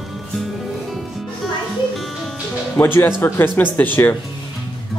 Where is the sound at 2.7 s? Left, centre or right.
Left.